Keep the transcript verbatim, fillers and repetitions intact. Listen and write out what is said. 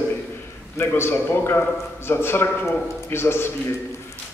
Nego za Boga, za crkvu i za svijet.